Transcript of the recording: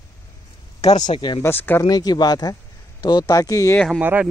कर सकें, बस करने की बात है, तो ताकि ये हमारा।